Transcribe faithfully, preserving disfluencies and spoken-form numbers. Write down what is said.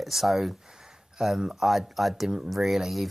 So um, I, I didn't really.